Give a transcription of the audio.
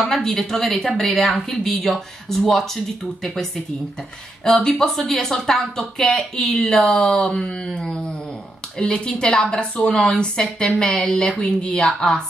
A dire, troverete a breve anche il video swatch di tutte queste tinte. Vi posso dire soltanto che le tinte labbra sono in 7 ml, quindi a